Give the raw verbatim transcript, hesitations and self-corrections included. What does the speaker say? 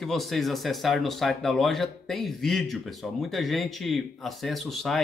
Que vocês acessarem no site da loja tem vídeo, pessoal. Muita gente acessa o site.